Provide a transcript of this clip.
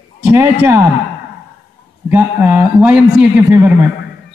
6-4 YMCA के favour में।